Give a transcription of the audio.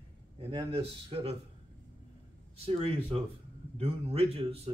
And then this sort of series of dune ridges.